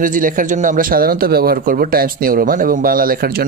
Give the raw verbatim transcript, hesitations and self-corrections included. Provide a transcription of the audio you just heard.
ইংরেজি লেখার জন্য আমরা সাধারণত ব্যবহার করব টাইমস নিউ রোমান এবং বাংলা লেখার জন্য।